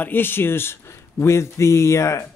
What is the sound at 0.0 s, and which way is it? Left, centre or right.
Speech, left.